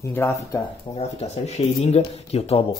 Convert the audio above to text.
In grafica, con grafica cel shading, che io trovo.